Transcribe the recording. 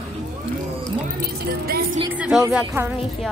So we are currently here.